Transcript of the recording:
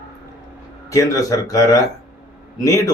ಕೇಂದ್ರ ಸರ್ಕಾರ ನೀಡುವ.